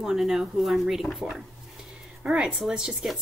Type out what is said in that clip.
Want to know who I'm reading for. All right, so let's just get